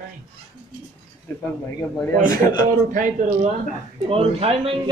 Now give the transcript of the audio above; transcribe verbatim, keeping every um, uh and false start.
दीपक भाई के बढ़िया। पहले कौर उठाई तो रहुआ कौर उठाई। मैं।